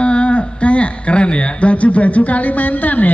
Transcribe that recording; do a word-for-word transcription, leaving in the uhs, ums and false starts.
Kayak Keren ya. Baju-baju Kalimantan ya.